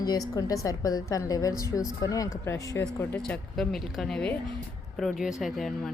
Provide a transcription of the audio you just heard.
చేసుకుంటే సరిపోతుంది. తన లెవెల్స్ చూసుకొని ఇంకా ప్రెస్ చేసుకుంటే చక్కగా మిల్క్ అనేవి ప్రొడ్యూస్ అవుతాయి అన్నమాట.